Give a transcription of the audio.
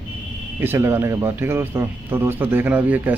इसे लगाने के बाद, ठीक है दोस्तों। तो दोस्तों देखना भी ये कैसे।